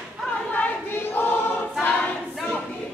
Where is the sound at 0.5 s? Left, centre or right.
Left.